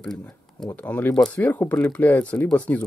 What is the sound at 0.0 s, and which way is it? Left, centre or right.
Speech, centre.